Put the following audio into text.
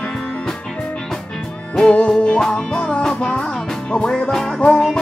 Oh, I'm gonna find my way back home.